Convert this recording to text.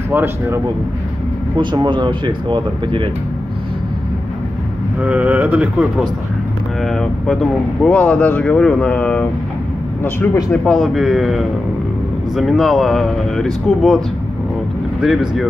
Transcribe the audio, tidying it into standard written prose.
Сварочные работы. В худшем можно вообще экскаватор потерять. Это легко и просто. Поэтому бывало даже, говорю, на шлюпочной палубе заминала риску бот, вот, вдребезги.